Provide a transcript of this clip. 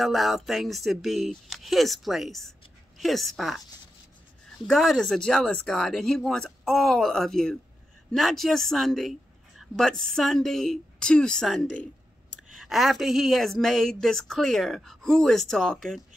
Allow things to be his place, his spot. God is a jealous God, and he wants all of you, not just Sunday, but Sunday to Sunday. After he has made this clear who is talking,